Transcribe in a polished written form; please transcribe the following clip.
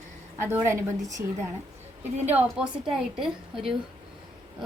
അതോടനുബന്ധിച്ച് ചെയ്തതാണ്. ഇതിന്റെ ഓപ്പോസിറ്റായിട്ട് ഒരു